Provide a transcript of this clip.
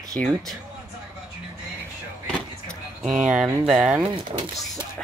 Cute. And then, oops.